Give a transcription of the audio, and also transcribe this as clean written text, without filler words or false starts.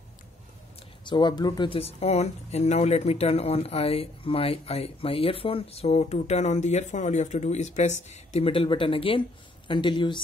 So our Bluetooth is on, and now let me turn on my earphone. So to turn on the earphone, all you have to do is press the middle button again until you